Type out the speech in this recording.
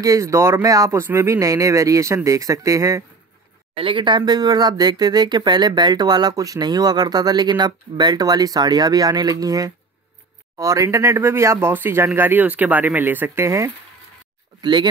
के इस दौर में आप उसमें भी नए नए वेरिएशन देख सकते हैं। पहले के टाइम पे भी आप देखते थे कि पहले बेल्ट वाला कुछ नहीं हुआ करता था, लेकिन अब बेल्ट वाली साड़ियाँ भी आने लगी हैं और इंटरनेट पे भी आप बहुत सी जानकारी उसके बारे में ले सकते हैं। लेकिन।